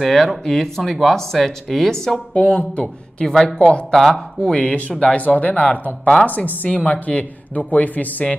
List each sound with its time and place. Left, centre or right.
0.0 s speech: centre
2.3 s speech: left
3.3 s speech: centre
3.5 s speech: left
3.9 s speech: centre
4.6 s speech: left